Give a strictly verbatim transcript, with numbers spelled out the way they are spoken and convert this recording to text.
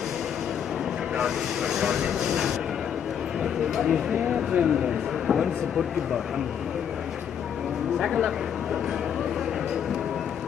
One support ki ba.